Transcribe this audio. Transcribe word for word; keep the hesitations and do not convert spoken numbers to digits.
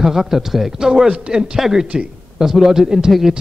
Charakter trägt. In other words, integrity. Das bedeutet Integrität.